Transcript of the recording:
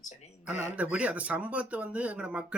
அந்த சம்பவத்தை வந்து எங்களோட மக்கள்.